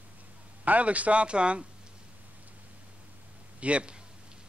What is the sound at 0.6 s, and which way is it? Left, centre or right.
A man's voice, right.